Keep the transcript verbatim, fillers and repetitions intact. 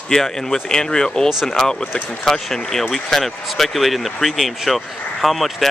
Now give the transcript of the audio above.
Yeah, and with Andrea Olson out with the concussion, you know, we kind of speculated in the pregame show how much that